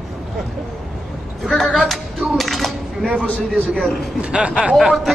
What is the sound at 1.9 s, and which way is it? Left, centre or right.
Cutlery, centre.